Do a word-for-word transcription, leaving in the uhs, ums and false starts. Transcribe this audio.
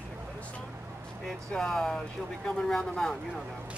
It's, uh, she'll be coming around the mountain. You know that one.